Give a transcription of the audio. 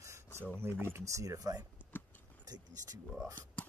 So maybe you can see it if I take these two off.